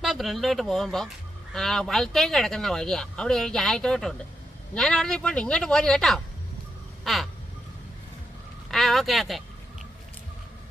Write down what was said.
ഫ്രണ്ടിലോട്ട് പോകുമ്പോൾ വലത്തേക്ക് കിടക്കുന്ന വഴിയാണ്, അവിടെ ഒരു ചായത്തോട്ടമുണ്ട്. ഞാൻ അവിടെ ഇപ്പോൾ ഇങ്ങോട്ട് പോരും കേട്ടോ. ആ ആ ഓക്കെ ഓക്കെ.